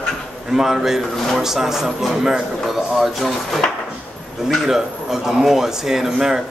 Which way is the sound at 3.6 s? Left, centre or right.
Centre.